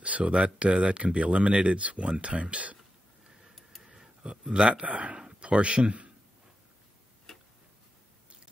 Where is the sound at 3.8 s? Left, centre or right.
Centre.